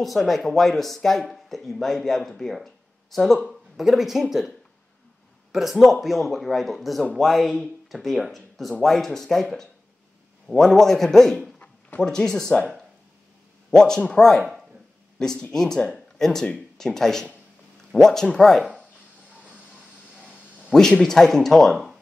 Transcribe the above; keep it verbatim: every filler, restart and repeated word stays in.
Also make a way to escape that you may be able to bear it. So look, we're going to be tempted, but it's not beyond what you're able. There's a way to bear it. There's a way to escape it. I wonder what there could be. What did Jesus say? Watch and pray, lest you enter into temptation. Watch and pray. We should be taking time.